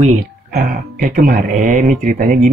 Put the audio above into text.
Kayak kemarin nih ceritanya gini.